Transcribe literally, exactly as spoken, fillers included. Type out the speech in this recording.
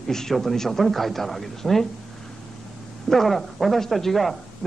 いっ章とに章とに書いてあるわけですね。だから私たちが。